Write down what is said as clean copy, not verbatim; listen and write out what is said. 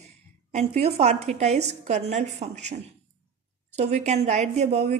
And P of r theta is kernel function. So we can write the above.